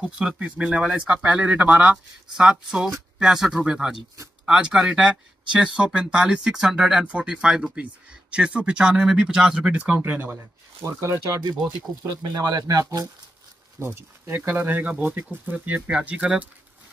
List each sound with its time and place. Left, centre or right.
0.0 s speech: centre
3.2 s speech: centre; by 11.3 s right
12.2 s speech: right
13.7 s speech: right; by 16.4 s centre